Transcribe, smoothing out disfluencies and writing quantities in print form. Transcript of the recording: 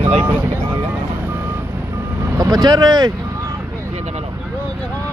Ahí parece que están ayudando. ¡Compa Cherry! Siéntamelo.